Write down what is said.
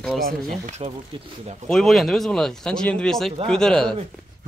Qo'chqor bo'lib ketibdi. Qo'y bo'lganda o'zi bular qancha yemni bersak ko'taradi.